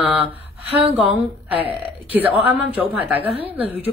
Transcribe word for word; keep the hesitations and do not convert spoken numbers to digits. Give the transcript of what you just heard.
香港誒、呃，其實我啱啱早排大家，你去咗。